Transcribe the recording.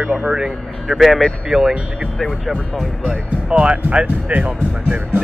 About hurting your bandmates' feelings. You can say whichever song you'd like. Oh, I Stay Home is my favorite song.